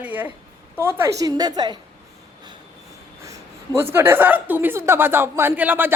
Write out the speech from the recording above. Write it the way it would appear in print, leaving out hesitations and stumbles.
आहे, तोच आहे, शिंदेच आहे. भुसकोटे सर, तुम्ही सुद्धा माझा अपमान केला माझ्या.